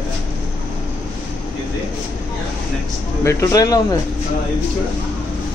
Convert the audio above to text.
ఇది next metro ట్రైన్లో ఉంది. ఇది చూడ.